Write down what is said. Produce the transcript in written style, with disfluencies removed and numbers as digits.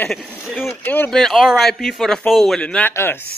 Dude, it would have been RIP for the four-wheeler, not us.